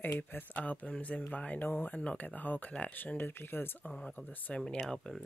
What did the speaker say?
Opeth albums in vinyl and not get the whole collection, just because, oh my god, there's so many albums.